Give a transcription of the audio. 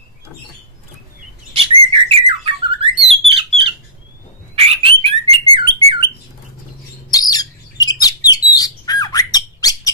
(no speech)